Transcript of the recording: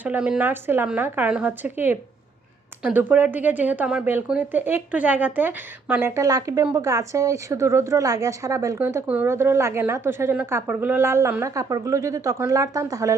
আসলে আমি নাড়ছিলাম না, কারণ হচ্ছে কি দুপুরের দিকে যেহেতু আমার বেলকনিতে একটু জায়গাতে মানে একটা লাকি ব্যাম্বু গাছে শুধু রৌদ্র লাগে, সারা বেলকনিতে কোনো রৌদ্র লাগে না, তো সেজন্য কাপড়গুলো লাড়লাম না। কাপড়গুলো যদি তখন লাড়তাম তাহলে।